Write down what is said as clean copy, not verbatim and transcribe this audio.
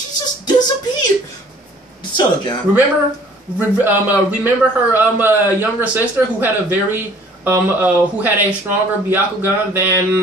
She just disappeared. Shut up, John. Remember her younger sister who had a very who had a stronger Byakugan than